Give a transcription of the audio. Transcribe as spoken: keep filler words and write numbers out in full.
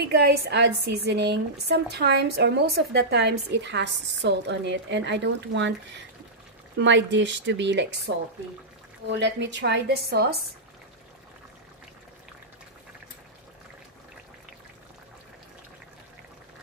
Guys add seasoning, sometimes or most of the times it has salt on it, and I don't want my dish to be like salty. So let me try the sauce.